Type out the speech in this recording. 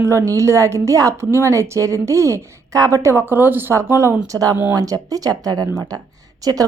నీళ్లు తాగింది, ఆ పుణ్యం అనేది చేరింది కాబట్టి ఒకరోజు స్వర్గంలో ఉంచుదాము అని చెప్తాడనమాట. చిత్ర.